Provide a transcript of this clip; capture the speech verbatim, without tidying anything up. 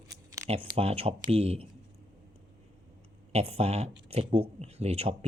แอปฟ้า Shopee แอปฟ้า Facebook หรือ Shopee.